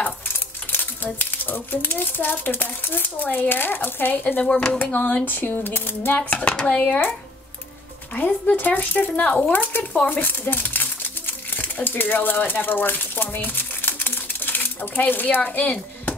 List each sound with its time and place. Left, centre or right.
0.7 s speech: left
4.4 s speech: left
4.9 s speech: left
6.7 s speech: left
8.1 s speech: left